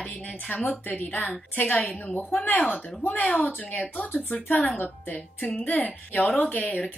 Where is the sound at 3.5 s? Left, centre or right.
Left.